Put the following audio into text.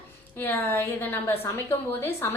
இதை நம்ம சமைக்கும் போது.